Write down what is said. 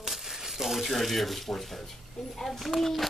So what's your idea for sports cards? In every.